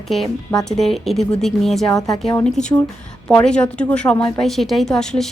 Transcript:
বাচ্চাদের এদিক ওদিক নিয়ে যাওয়া থাকে, অনেক কিছুর পরে যতটুকু সময় পাই সেটাই তো আসলে।